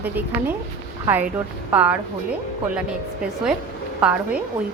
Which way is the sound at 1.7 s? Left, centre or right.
Centre.